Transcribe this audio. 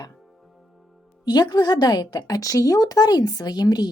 Як ви гадаєте, а чи є у тварин свої мрії?